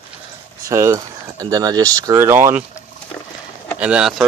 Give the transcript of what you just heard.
So, and then I just screw it on, and then I throw